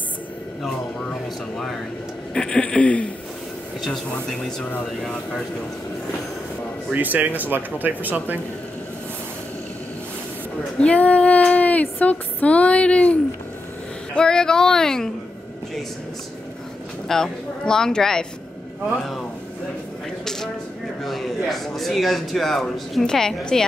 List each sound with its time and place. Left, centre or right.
2.3 s speech: centre
3.8 s speech: centre
6.9 s speech: right
10.8 s a sound: left
14.1 s speech: centre
17.1 s speech: centre
21.0 s speech: centre